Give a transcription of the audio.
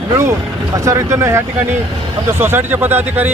मिळू अशा रीतीनं ह्या ठिकाणी आमच्या सोसायटीचे पदाधिकारी.